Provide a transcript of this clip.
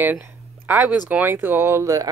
And I was going through all the